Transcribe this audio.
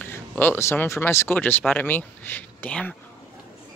Well, someone from my school just spotted me. Damn.